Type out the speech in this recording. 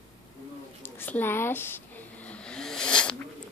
Slash.